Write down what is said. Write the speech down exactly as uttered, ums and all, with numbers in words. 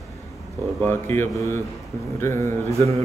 और बाकी अब रीज़नेबल।